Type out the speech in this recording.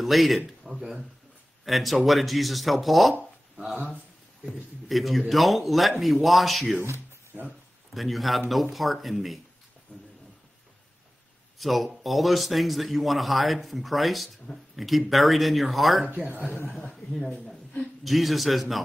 Related. Okay. And so what did Jesus tell Paul? Uh-huh. If you don't let me wash you, then you have no part in me. So all those things that you want to hide from Christ and keep buried in your heart, Jesus says no.